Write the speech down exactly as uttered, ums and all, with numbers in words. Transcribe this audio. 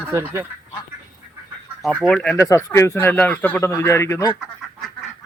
അനുസരിച്ച്. അപ്പോൾ എന്റെ സബ്സ്ക്രൈബേഴ്സിനെല്ലാം ഇഷ്ടപ്പെട്ടെന്ന് വിചാരിക്കുന്നു.